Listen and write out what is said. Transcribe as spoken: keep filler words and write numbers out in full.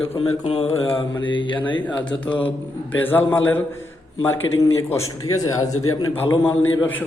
এরকমের কোনো মানে ইয়া নাই। আর যত ভেজাল মালের মার্কেটিং নিয়ে কষ্ট, ঠিক আছে। আর যদি আপনি ভালো মাল নিয়ে ব্যবসা